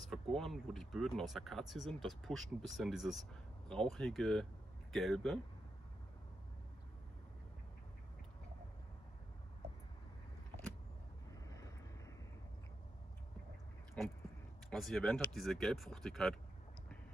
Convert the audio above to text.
Vergoren, wo die Böden aus Akazie sind. Das pusht ein bisschen dieses rauchige Gelbe. Und was ich erwähnt habe, diese Gelbfruchtigkeit.